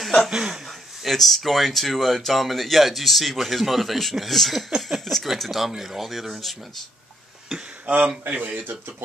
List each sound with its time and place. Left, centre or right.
0.0 s chuckle: centre
0.3 s speech: centre
1.0 s speech: centre
5.0 s speech: centre
8.3 s speech: right